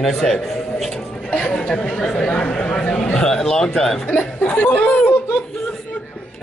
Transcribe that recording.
I said, a long time.